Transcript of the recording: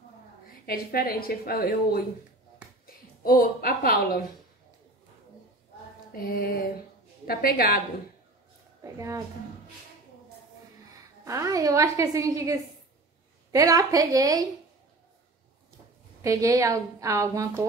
É diferente, é oi. Ô, a Paula. É, tá pegado. Pegado. Ah, eu acho que significa... Sei lá, peguei. Peguei alguma coisa.